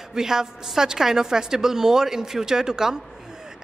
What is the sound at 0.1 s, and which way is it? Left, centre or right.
A man's voice, centre.